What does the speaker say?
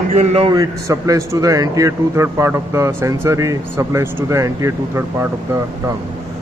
Lingual nerve, it supplies to the anterior two-third part of the sensory, supplies to the anterior two-third part of the tongue.